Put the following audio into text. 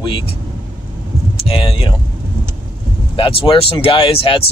Week. And, you know, that's where some guys had some